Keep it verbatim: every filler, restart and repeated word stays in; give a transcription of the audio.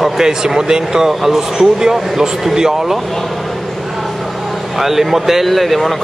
Ok, siamo dentro allo studio, lo studiolo. Le modelle devono